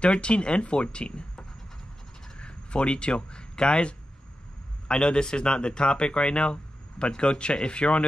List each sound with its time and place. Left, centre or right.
0.0 s speech: left
2.3 s a sound: left
4.8 s speech: left